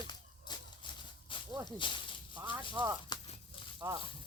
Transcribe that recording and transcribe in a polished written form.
โอ้ยปาดพ่อ พ่อ